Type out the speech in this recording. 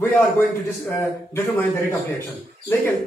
We are going to determine the rate of reaction. लेकिन।